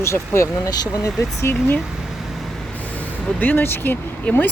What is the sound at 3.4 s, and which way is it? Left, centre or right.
Speech, left.